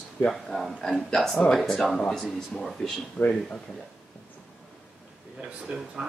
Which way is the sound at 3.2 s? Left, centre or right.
Left.